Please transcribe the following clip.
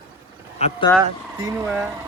आता 3 वेळा.